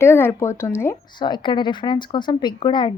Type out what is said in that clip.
సరిపోతుంది. సో ఇక్కడ రిఫరెన్స్ కోసం పిక్ కూడా యాడ్.